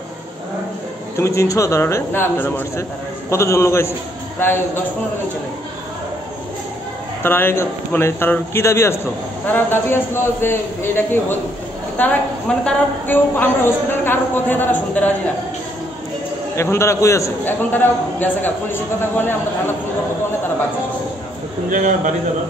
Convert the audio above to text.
তুমি চিনছো তারারে? না, আমি যারা মারছে? কতজন লোক আইছে? প্রায় 10-15 জন ছেলে। তারা মানে তার কি দাবি আসলো? তারা দাবি আসলো যে এটা কি তারা মানে তারা কেউ আমরা হসপিটালে কারোর কথাই তারা শুনতে রাজি না। এখন তারা কই আছে? এখন তারা গেছে গা, পুলিশের কথা কোনে আমরা থানা ফোন করবো কোনে তারা বাচ্চা। কোন জায়গায় বাড়ি তারা?